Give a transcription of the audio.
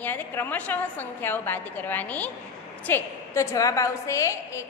અહીંયા ક્રમશઃ સંખ્યાઓ બાદ કરવાની છે. તો જવાબ આવશે.